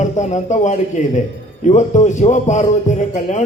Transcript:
ಬರ್ತಾನಂತ ವಾಡಿಕೆ ಇದೆ. ಇವತ್ತು ಶಿವಪಾರ್ವತಿಯರ ಕಲ್ಯಾಣ.